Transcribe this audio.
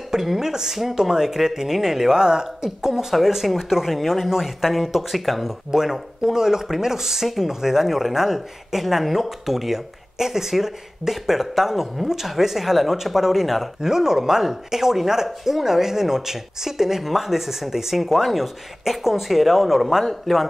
Primer síntoma de creatinina elevada y cómo saber si nuestros riñones nos están intoxicando. Bueno, uno de los primeros signos de daño renal es la nocturia, es decir, despertarnos muchas veces a la noche para orinar. Lo normal es orinar una vez de noche. Si tenés más de 65 años, es considerado normal levantar.